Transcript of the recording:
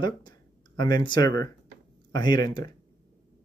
And then server, and hit enter.